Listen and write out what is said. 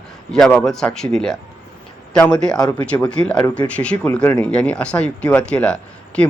याबाबत साक्षी दिल्या. त्यामध्ये आरोपीचे वकील ॲडव्होकेट शशी कुलकर्णी यांनी असा युक्तिवाद केला की.